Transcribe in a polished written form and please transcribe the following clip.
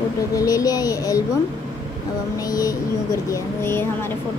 Photo तो ले लिया ये एल्बम। अब हमने ये यूँ कर दिया, तो ये हमारे फोटो।